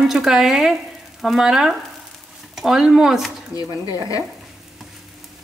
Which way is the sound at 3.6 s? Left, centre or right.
Left.